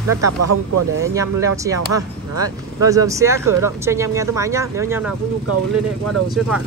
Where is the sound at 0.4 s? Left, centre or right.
Right.